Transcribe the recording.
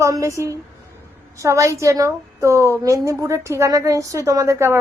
কম বেশি সবাই চেনো। তো মেদিনীপুরের ঠিকানাটা নিশ্চয়ই তোমাদেরকে আবার।